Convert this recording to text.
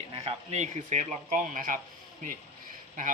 นะครับ นี่คือ safe ลำกล้องนะครับ นี่ นะครับ